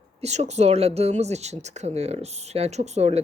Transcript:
Biz çok zorladığımız için tıkanıyoruz. Yani çok zorladığımız.